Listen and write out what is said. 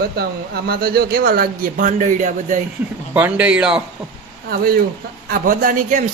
બતાવું, આમાં તો જો કેવા લાગીએ ભાંડૈડા બધાય. ભંડેડા. આ બધું આ ભદાની કેમ.